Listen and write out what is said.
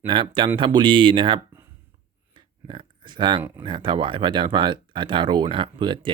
นะครับจันทบุรีนะครับ นะสร้างนะถวายพระอาจารย์พระอาจารย์โรนะเพื่อแจ